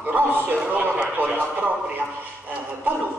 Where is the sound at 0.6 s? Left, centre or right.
Right.